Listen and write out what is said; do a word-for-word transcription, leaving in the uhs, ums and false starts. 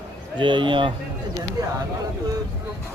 જે અહીંયા.